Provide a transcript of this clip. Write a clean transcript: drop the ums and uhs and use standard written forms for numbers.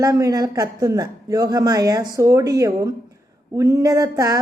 വെള്ളം വീണാൽ കത്തുന്ന ലോഹമായ സോഡിയവും ഉന്നത